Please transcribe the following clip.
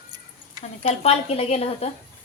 आम्ही काल पालखीला गेलो होतो.